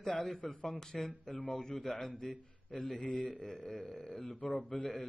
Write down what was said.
تعريف ال function الموجودة عندي اللي هي.